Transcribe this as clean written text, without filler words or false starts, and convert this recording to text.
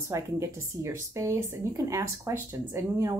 So I can get to see your space and you can ask questions. And, you know,